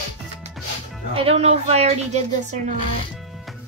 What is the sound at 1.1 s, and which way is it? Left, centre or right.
A woman's voice, centre.